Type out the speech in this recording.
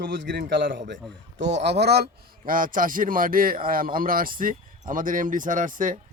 সবুজ green colour হবে। তো ওভারঅল চাষির মাঠে আমরা আসছি, আমাদের এমডি স্যার আসছে।